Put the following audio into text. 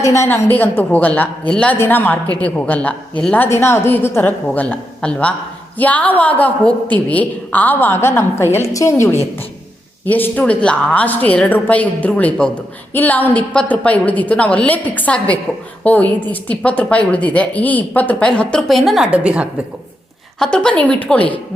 ದಿನ ಏನು ಅಂಗಡಿಗಂತೂ ಹೋಗಲ್ಲ, ಎಲ್ಲ ದಿನ ಮಾರ್ಕೆಟಿಗೆ ಹೋಗಲ್ಲ, ಎಲ್ಲ ದಿನ ಅದು ಇದು ತರಕ್ಕೆ ಹೋಗಲ್ಲ ಅಲ್ವಾ? ಯಾವಾಗ ಹೋಗ್ತೀವಿ ಆವಾಗ ನಮ್ಮ ಕೈಯಲ್ಲಿ ಚೇಂಜ್ ಉಳಿಯುತ್ತೆ. ಎಷ್ಟು ಉಳಿತು? ಲಾಸ್ಟ್ 2 ರೂಪಾಯಿ ಇದ್ರೂ ಉಳಿಬೋದು, ಇಲ್ಲ ಒಂದು 20 ರೂಪಾಯಿ ಉಳಿದಿತ್ತು, ನಾವು ಅಲ್ಲೇ ಫಿಕ್ಸ್ ಆಗಬೇಕು. ಓ, ಇದು ಇಷ್ಟು 20 ರೂಪಾಯಿ ಉಳಿದಿದೆ, ಈ 20 ರೂಪಾಯಲ್ಲಿ 10 ರೂಪಾಯಿಯನ್ನು ನಾನು ಡಬ್ಬಿಗೆ ಹಾಕಬೇಕು. 10 ರೂಪಾಯಿ ನೀವು ಇಟ್ಕೊಳ್ಳಿ.